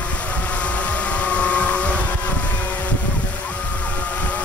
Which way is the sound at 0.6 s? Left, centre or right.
Centre.